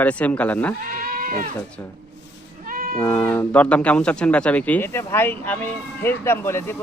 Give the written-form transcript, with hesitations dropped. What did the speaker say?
আরে same colour না? আচ্ছা আচ্ছা। দরদাম কেমন চাচ্ছেন বেচা বিক্রি? এটা ভাই আমি ফেস দাম বলে দিই।